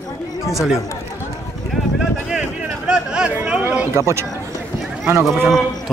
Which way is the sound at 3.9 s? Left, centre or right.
Right.